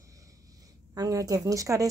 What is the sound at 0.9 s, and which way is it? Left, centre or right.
Speech, right.